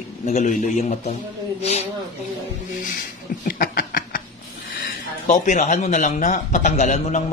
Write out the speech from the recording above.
Nagaluy-luy yung mata. Paoperahan mo na lang na, patanggalan mo ng.